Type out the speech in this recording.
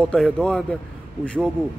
Volta Redonda, o jogo.